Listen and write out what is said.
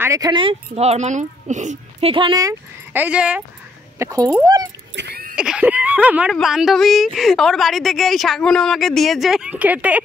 আর এখানে ধর মানু, এখানে এই যে খোল, এখানে আমার বান্ধবী ওর বাড়ি থেকে এই শাকগুলো আমাকে দিয়েছে খেতে।